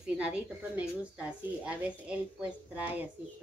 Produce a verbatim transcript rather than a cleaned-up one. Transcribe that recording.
Finadito, pues me gusta así. A veces él pues trae así.